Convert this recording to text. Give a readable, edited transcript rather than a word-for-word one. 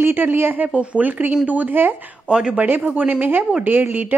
Litre लिया है वो फुल क्रीम दूध है और जो बड़े भगोने में है वो 1.5 लीटर।